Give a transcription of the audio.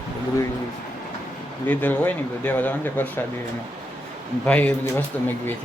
બધું લીધેલું હોય ને બધું દેવા જવાનું છે પ્રસાદી. એમાં ભાઈ એ બધી વસ્તુ મેગવી.